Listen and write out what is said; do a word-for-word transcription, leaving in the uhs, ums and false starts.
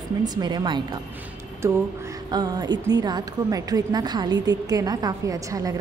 Means मेरे मायका। तो इतनी रात को मेट्रो इतना खाली देख के ना काफ़ी अच्छा लग रहा।